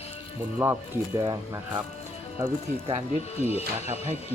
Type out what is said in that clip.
หมุนรอบกลีบแดงนะครับ แล้ววิธีการยึดกลีบนะครับให้